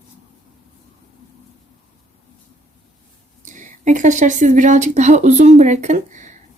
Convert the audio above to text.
Arkadaşlar siz birazcık daha uzun bırakın.